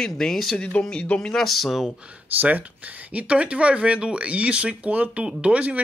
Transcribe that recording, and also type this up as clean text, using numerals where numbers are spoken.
Tendência de dominação, certo? Então a gente vai vendo isso enquanto dois